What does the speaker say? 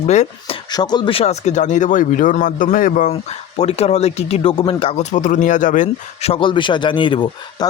সকল বিষয় আজকে জানিয়ে দেবো এই ভিডিওর মাধ্যমে এবং পরীক্ষার হলে কী কী ডকুমেন্ট, কাগজপত্র নিয়ে যাবেন, সকল বিষয় জানিয়ে দেবো। তার